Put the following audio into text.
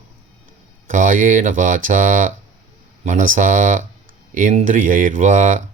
காயேன வாச்சா மனசா இந்திரியைர்வா.